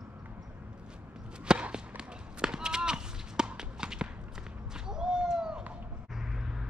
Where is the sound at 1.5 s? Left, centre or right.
Centre.